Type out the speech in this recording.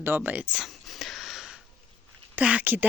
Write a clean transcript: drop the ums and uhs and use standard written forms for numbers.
Подобається. Так, ідемо.